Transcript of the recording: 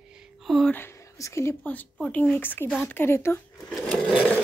और उसके लिए पॉटिंग मिक्स की बात करें तो।